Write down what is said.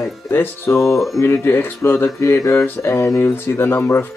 Like this. So you need to explore the creators and you'll see the number of